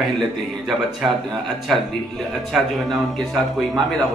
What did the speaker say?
पहन लेते हैं। जब अच्छा अच्छा अच्छा जो है ना उनके साथ कोई मामला।